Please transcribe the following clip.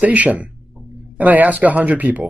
Station. And I ask 100 people.